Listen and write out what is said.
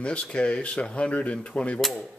In this case, 120 volts.